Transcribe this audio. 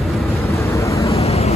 (no speech)